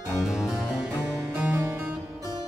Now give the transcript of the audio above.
(no speech)